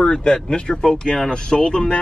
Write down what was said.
That Mr. Fokianos sold him